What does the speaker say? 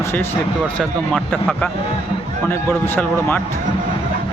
শেষ, দেখতে পাচ্ছ একদম মাঠটা ফাঁকা, অনেক বড় বিশাল বড় মাঠ।